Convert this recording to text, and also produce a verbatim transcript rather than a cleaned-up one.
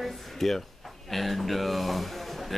Yeah. And uh,